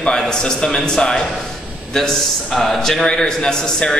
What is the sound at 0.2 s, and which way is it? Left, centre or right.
A man's voice, centre.